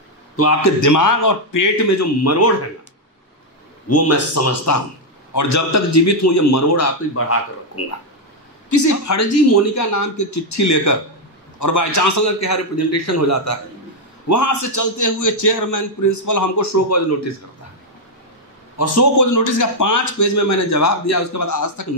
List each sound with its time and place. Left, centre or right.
0.4 s a man's voice: left
3.9 s a man's voice: left
8.6 s a man's voice: left
18.8 s a man's voice: left